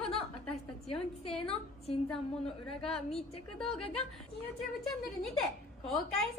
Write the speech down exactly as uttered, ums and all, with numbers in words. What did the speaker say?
ほど私たちよんき生の新参者裏側密着動画が YouTube チャンネルにて公開。